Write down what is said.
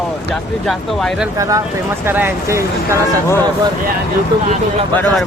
जास्तीत जास्त व्हायरल करा, फेमस करा यांचे इंस्टाला सबस्क्रायबर, युट्यूबला. बरोबर.